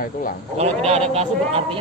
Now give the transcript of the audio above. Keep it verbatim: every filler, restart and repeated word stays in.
Tulang. Kalau tidak ada kasus berartinya.